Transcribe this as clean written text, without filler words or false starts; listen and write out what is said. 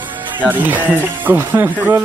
Que ahorita.